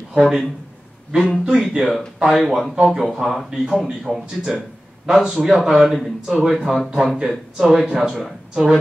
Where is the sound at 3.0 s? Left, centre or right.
Centre.